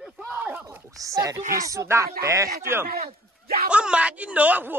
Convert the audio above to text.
O serviço da peste, homem. Ô, mas de novo.